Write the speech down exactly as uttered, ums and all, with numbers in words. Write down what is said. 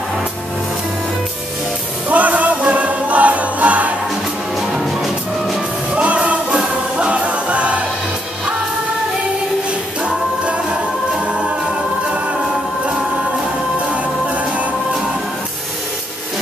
What a world, what a life. What a world, what a life.